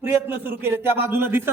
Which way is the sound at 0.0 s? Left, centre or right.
Right.